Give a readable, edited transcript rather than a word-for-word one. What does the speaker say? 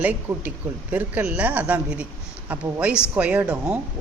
கூட்டிக்கொள், பெருக்கல்ல அதான் விதி. அப்போ ஒய் ஸ்கொயர்டும்.